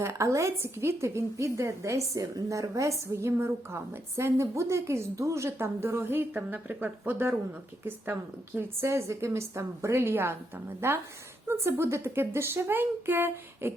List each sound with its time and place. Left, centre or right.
0.0 s a woman's voice: right
3.3 s a woman's voice: right
8.9 s a woman's voice: right